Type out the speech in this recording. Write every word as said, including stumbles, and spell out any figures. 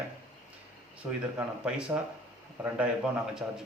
So இதற்கான பைசா ரெண்டாயிரம் ரூபாய் நாங்கள் சார்ஜ்.